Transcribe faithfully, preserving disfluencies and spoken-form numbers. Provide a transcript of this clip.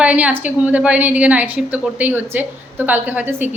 পারিনি, আজকে ঘুমোতে পারিনি, এদিকে নাইট শিফট তো করতেই হচ্ছে, তো কালকে হয়তো সিক।